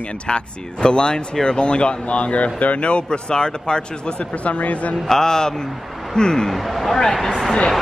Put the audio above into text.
And taxis. The lines here have only gotten longer. There are no Brossard departures listed for some reason. All right, this is it.